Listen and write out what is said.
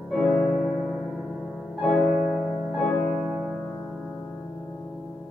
(no speech)